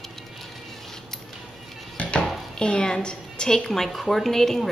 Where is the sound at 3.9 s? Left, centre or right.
Centre.